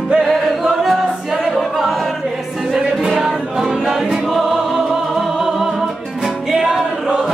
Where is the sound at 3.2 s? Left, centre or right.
Centre.